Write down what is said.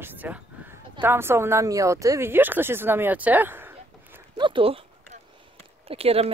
Tam są namioty. Widzisz, ktoś jest w namiocie? No tu. Takie